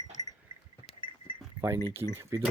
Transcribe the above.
Файний кінь.